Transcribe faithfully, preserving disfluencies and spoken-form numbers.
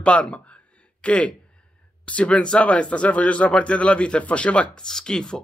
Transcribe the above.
Parma, che si pensava che stasera facesse la partita della vita e faceva schifo.